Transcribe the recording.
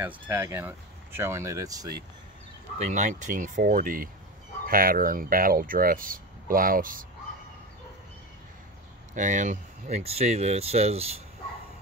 Has a tag in it showing that it's the 1940 pattern battledress blouse. And you can see that it says